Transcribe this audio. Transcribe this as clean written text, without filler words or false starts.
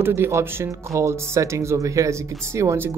Go to the option called settings over here. As you can see, once you